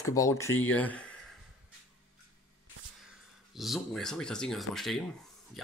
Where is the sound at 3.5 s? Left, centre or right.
Centre.